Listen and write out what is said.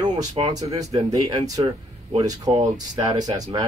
Don't respond to this, then they enter what is called status asthmaticus.